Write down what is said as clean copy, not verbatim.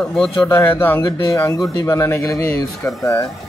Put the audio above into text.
बहुत छोटा है तो अंगूठी बनाने के लिए भी यूज़ करता है।